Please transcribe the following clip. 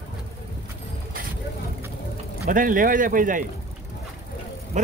બધાને લેવાઈ જાય પછી જાય.